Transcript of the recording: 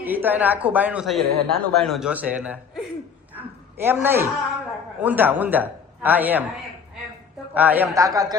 એ તો એને આખું બાયણું થઈ રહે, નાનું બાયણું જોશે એને. એમ નહીં, ઊંધા ઊંધા. હા એમ, હા એમ તાકાત.